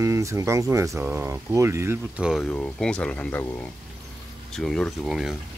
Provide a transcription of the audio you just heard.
생방송에서 9월 2일부터 요 공사를 한다고 지금 요렇게 보면.